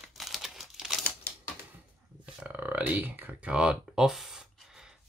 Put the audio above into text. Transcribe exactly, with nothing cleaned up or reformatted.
Alrighty, code card off.